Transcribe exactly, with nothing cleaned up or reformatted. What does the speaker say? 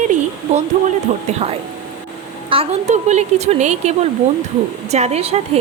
বন্ধু বলে ধরতে হয়। আগন্তুক বলে কিছু নেই, কেবল বন্ধু, যাদের সাথে।